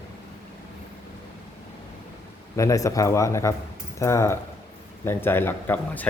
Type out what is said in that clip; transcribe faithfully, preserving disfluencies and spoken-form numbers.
และในสภาวะนะครับ ถ้า แรงจ่ายหลักกลับมาใช้